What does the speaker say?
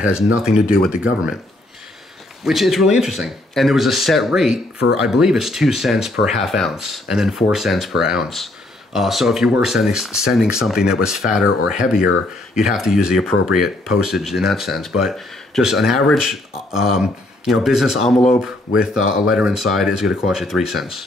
It has nothing to do with the government, which is really interesting. And there was a set rate for, I believe it's 2 cents per half ounce and then 4 cents per ounce. So if you were sending something that was fatter or heavier, you'd have to use the appropriate postage in that sense. But just an average, business envelope with a letter inside is going to cost you 3 cents.